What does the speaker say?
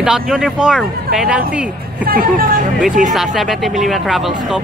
Without uniform, penalty. With his 70mm travel scope.